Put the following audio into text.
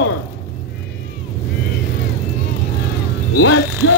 Let's go!